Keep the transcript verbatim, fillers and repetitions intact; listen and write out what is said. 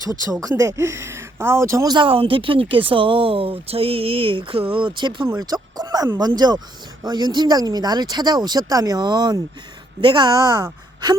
좋죠. 근데 아우, 정우사원 대표님께서 저희 그 제품을 조금만 먼저 어, 윤 팀장님이 나를 찾아오셨다면 내가 한